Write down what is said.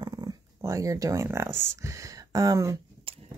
While you're doing this.